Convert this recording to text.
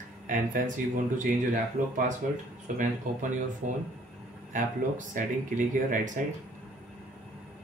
And friends, you want to change your AppLock password, so friends, open your phone, AppLock setting, click here right side.